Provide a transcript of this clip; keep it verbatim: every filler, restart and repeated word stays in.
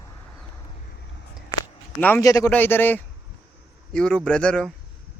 ನಮ್ಮ ಜೊತೆ ಕೂಡ ಇದ್ದಾರೆ ಇವರು ಬ್ರದರು.